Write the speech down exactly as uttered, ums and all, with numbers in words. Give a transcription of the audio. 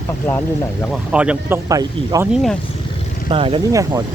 อ้าวร้านอยู่ไหนแล้วอ่ะอ๋อยังต้องไปอีกอ๋อนี่ไง ตายแล้วนี่ไงหอ